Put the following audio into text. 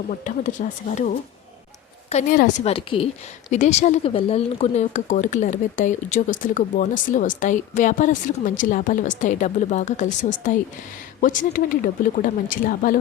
మొట్టమొదటి రాశివారు కన్యా రాశి వారికి విదేశాలకు వెళ్ళాలనుకున్న యొక్క కోరికలు నెరవేరుతాయి. ఉద్యోగస్తులకు బోనస్లు వస్తాయి. వ్యాపారస్తులకు మంచి లాభాలు వస్తాయి. డబ్బులు బాగా కలిసి వస్తాయి. వచ్చినటువంటి డబ్బులు కూడా మంచి లాభాలు.